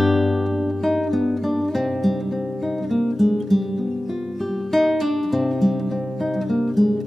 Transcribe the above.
(no speech)